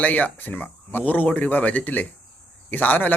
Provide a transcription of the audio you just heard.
Balayya cinema 100 കോടി രൂപ ബജറ്റില്ലേ ഈ സാധനമെല്ലാം.